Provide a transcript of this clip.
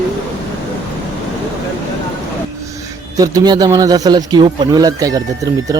तर तुम्ही आता म्हणत असालच की हो पनवेलात काय करतात, तर मित्र.